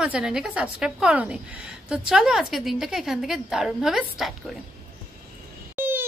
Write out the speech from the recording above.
আমার চ্যানেলটাকে সাবস্ক্রাইব করোনি। তো চলো আজকের দিনটাকে এখান থেকে দারুণভাবে স্টার্ট করি।